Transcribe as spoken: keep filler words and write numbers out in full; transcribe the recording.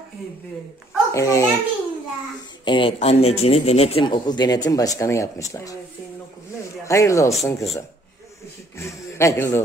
Evet. O Evet. kalem imza. Evet, annecini denetim, okul denetim başkanı yapmışlar. Evet, senin okulunda öyle yapmışlar. Hayırlı olsun kızım. Teşekkür ediyorum. Hayırlı.